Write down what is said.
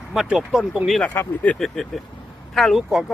มาจบต้นตรงนี้แหละครับ ถ้ารู้ก่อนก็